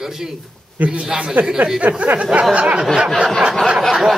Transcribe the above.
Charging؟ مين اللي عمل هنا فيديو؟